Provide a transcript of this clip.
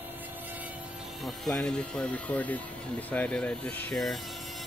I was planning before I recorded and decided I'd just share.